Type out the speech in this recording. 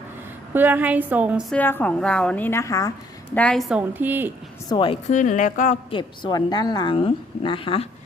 เพื่อให้ทรงเสื้อของเรานี่นะคะ ได้ทรงที่สวยขึ้นแล้วก็เก็บส่วนด้านหลังนะคะ